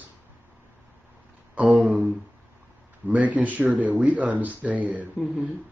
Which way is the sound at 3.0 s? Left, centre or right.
Right.